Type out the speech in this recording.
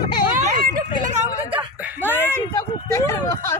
मैं डुबकी लगाऊंगी।